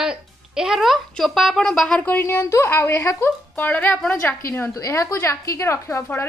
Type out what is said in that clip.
ଏହାର ଚୋପା ଆପଣ ବାହାର କରି ନିଅନ୍ତୁ ଆଉ ଏହାକୁ କଳରେ ଆପଣ ଜାକି ନିଅନ୍ତୁ। ଏହାକୁ ଜାକିକି ରଖିବା ଫଳରେ।